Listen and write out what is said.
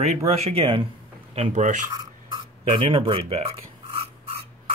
Braid brush again and brush that inner braid back.